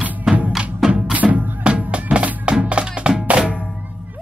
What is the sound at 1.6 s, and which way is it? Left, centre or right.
Music, right.